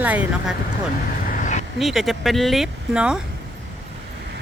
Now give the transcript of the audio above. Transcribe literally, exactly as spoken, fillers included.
อะไรเนาะคะทุกคน นี่ก็จะเป็นลิฟต์เนาะ